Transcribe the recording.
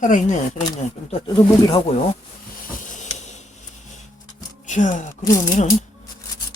살아있네, 살아있네. 좀 이따 뜯어보기로 하고요. 자, 그러면은.